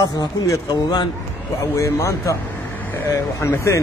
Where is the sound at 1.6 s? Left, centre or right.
Left.